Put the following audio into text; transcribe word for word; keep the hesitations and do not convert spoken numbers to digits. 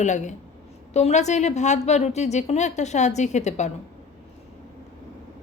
লাগে। তোমরা চাইলে ভাত বা রুটি যে কোনো একটা সাহায্যেই খেতে পারো।